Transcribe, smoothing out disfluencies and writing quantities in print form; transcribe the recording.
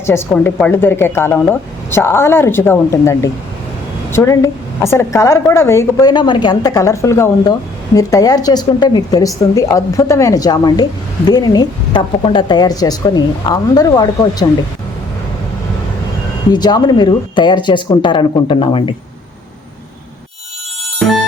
చేసుకోండి. పళ్ళు దొరికే కాలంలో చాలా రుచిగా ఉంటుందండి. చూడండి, అసలు కలర్ కూడా వేయకపోయినా మనకి ఎంత కలర్ఫుల్గా ఉందో. మీరు తయారు చేసుకుంటే మీకు తెలుస్తుంది. అద్భుతమైన జామండి. దీనిని తప్పకుండా తయారు చేసుకొని అందరూ వాడుకోవచ్చండి. ఈ జామును మీరు తయారు చేసుకుంటారనుకుంటున్నామండి.